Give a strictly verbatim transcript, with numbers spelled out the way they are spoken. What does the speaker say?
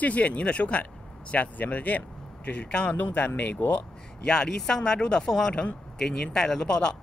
谢谢您的收看，下次节目再见。这是张向东在美国亚利桑那州的凤凰城给您带来的报道。